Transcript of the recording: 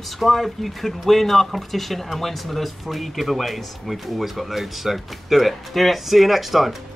Subscribe, you could win our competition and win some of those free giveaways. We've always got loads, so do it. Do it. See you next time.